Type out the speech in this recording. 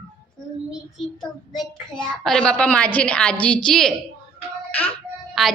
मम्मीची तब्येत खराब. अरे बापा, माझी नाही, आजीची.